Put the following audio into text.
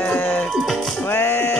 Ouais.